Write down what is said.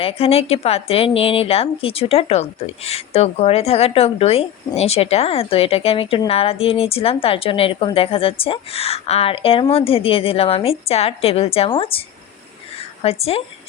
এখানে একটি পাত্রে নিয়ে নিলাম কিছুটা টক দই। তো ঘরে থাকা টক দই সেটা, তো এটাকে আমি একটু নাড়া দিয়ে নিয়েছিলাম, তার জন্য এরকম দেখা যাচ্ছে। আর এর মধ্যে দিয়ে দিলাম আমি 4 টেবিল চামচ হচ্ছে।